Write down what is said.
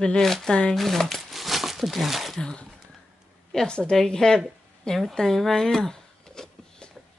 And everything, you know, put that right down. Yeah, so there you have it. Everything right here.